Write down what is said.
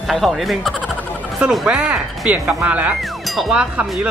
ขายของนิดนึง สรุปแม่เปลี่ยนกลับมาแล้ว เพราะว่าคำนี้